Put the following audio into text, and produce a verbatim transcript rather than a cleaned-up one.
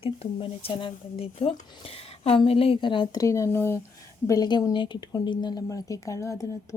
ತುಂಬಾ ಚೆನ್ನಾಗಿ ಬಂದಿತ್ತು. ಆಮೇಲೆ ಈಗ ರಾತ್ರಿ ನಾನು ಬೆಳಗ್ಗೆ ಉಣ್ಯಕ್ಕೆ ಇಟ್ಕೊಂಡಿದ್ನಲ್ಲ ಮೊಳಕೆ ಕಾಳು, ಅದನ್ನು.